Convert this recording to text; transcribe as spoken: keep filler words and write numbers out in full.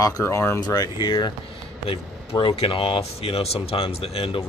Rocker arms right here, they've broken off. You know, sometimes the end over.